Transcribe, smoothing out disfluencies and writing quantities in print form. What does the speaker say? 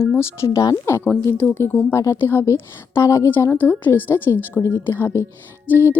Almost done, এখন কিন্তু ওকে ঘুম পাঠাতে হবে। তার আগে জানো তো ড্রেসটা চেঞ্জ করে দিতে হবে, যেহেতু।